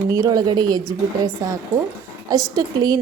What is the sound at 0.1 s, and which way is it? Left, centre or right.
A woman's voice, right.